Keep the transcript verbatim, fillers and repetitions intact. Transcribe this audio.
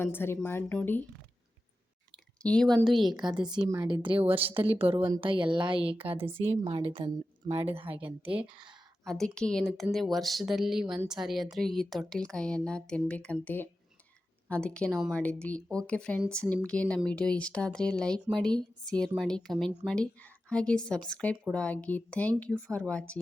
ಒಂದ್ಸರಿ ಮಾಡಿ ನೋಡಿ. ಈ ಒಂದು ಏಕಾದಶಿ ಮಾಡಿದರೆ ವರ್ಷದಲ್ಲಿ ಬರುವಂಥ ಎಲ್ಲ ಏಕಾದಶಿ ಮಾಡಿದ ಮಾಡಿದ ಹಾಗೆಂತೆ. ಅದಕ್ಕೆ ಏನಂತಂದರೆ ವರ್ಷದಲ್ಲಿ ಒಂದು ಸಾರಿ ಆದರೂ ಈ ತೊಟ್ಟಿಲಕಾಯಿಯನ್ನು ತಿನ್ನಬೇಕಂತೆ. ಅದಕ್ಕೆ ನಾವು ಮಾಡಿದ್ವಿ. ಓಕೆ ಫ್ರೆಂಡ್ಸ್, ನಿಮಗೆ ನಮ್ಮ ವಿಡಿಯೋ ಇಷ್ಟ ಆದರೆ ಲೈಕ್ ಮಾಡಿ, ಶೇರ್ ಮಾಡಿ, ಕಮೆಂಟ್ ಮಾಡಿ, ಹಾಗೆ ಸಬ್ಸ್ಕ್ರೈಬ್ ಕೂಡ ಆಗಿ. Thank you for watching.